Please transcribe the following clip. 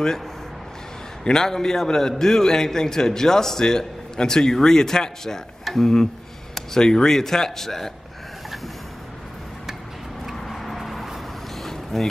It. You're not going to be able to do anything to adjust it until you reattach that. So you reattach that. And you